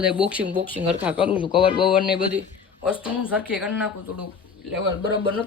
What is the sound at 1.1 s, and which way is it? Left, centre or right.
Speech, centre.